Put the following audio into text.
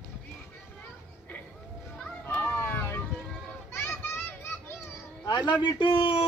I love you too.